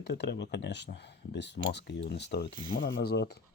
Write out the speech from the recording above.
Треба, звісно, без маски його не ставити не можна назад.